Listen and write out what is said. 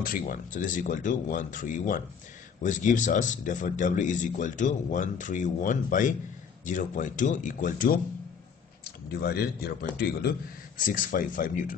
131. So this is equal to 131, which gives us therefore W is equal to 131 by 0.2 equal to divided 0.2 equal to 655 Newton.